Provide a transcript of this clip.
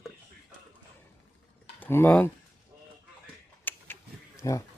동만. 야.